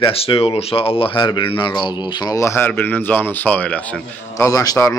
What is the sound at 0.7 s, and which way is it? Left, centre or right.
Speech, left.